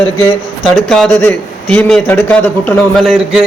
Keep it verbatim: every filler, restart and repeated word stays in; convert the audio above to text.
இருக்குது. தடுக்காதது, தீமையை தடுக்காத குற்றம் நம்ம மேலே இருக்குது.